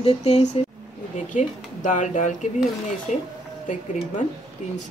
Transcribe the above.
देते हैं इसे। देखिए दाल डाल के भी हमने इसे तकरीबन 3 से।